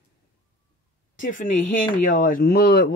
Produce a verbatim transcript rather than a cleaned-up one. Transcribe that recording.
Tiffany Henyard's mud.